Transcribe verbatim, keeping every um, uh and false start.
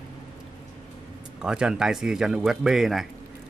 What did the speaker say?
Có chân Type-C, chân u ét bê này.